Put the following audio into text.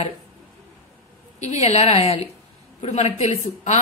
ఇవి ఎలా రాయాలి ఇప్పుడు మనకు తెలుసు. ఆ.